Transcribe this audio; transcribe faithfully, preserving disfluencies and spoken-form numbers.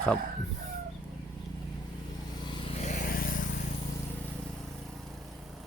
ครับ